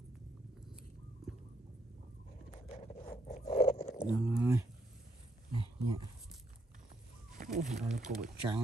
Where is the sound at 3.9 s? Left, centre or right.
Centre.